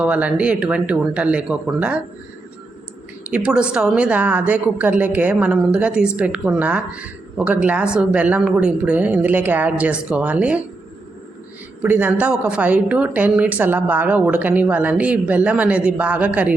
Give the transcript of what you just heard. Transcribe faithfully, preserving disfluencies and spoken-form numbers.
చేసుకోవాలండి, ఎటువంటి ఉంటలు లేకోకుండా. ఇప్పుడు స్టవ్ మీద అదే కుక్కర్లోకే మనం ముందుగా తీసి పెట్టుకున్న ఒక గ్లాసు బెల్లం కూడా ఇప్పుడు ఇందులోకి యాడ్ చేసుకోవాలి. ఇప్పుడు ఇదంతా ఒక five to ten minutes అలా బాగా ఉడకనివ్వాలండి. ఈ బెల్లం అనేది బాగా కరిగి.